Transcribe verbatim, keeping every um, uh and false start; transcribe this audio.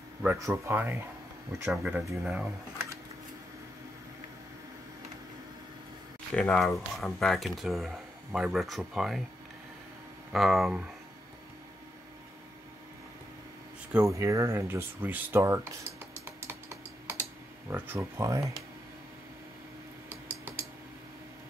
RetroPie, which I'm gonna do now. Okay, now I'm back into my RetroPie. Um, just go here and just restart RetroPie.